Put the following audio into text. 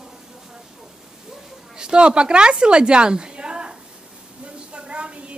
Что, покрасила, Диан? Я в Инстаграме.